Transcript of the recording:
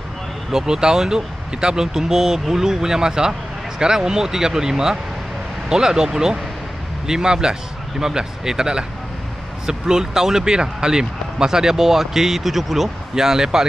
20 tahun tu kita belum tumbuh bulu punya masa. Sekarang umur 35, tolak 20, 15. 15. Eh, tak ada lah. 10 tahun lebih lah Halim. Masa dia bawa KE70 yang lepak.